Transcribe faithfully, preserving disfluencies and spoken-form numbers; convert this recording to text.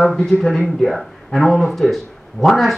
Digital India and all of this. One aspect.